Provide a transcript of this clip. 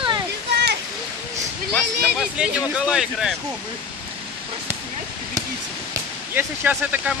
До последнего гола играем. Если сейчас эта команда.